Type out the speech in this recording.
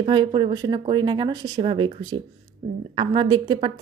যেভাবে পরিবেশনা করি না কেন সে সেভাবেই খুশি। আপনারা দেখতে পাচ্ছেন।